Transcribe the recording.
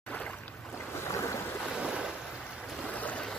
(no speech)